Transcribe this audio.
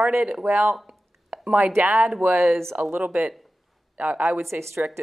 Well, my dad was a little bit, I would say strict.